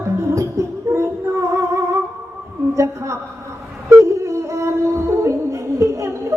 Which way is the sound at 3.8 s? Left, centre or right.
Right.